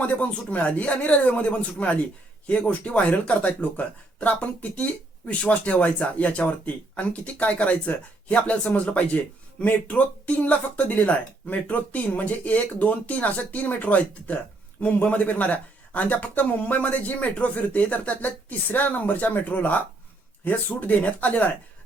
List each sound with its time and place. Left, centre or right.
0.0 s speech: left